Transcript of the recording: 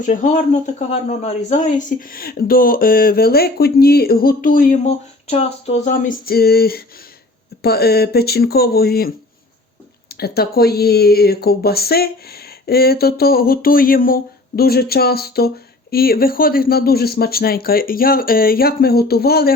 Дуже гарно, така гарно нарізається. До Великодні готуємо часто замість печінкової такої ковбаси, то готуємо дуже часто. І виходить вона дуже смачненька. Як ми готували,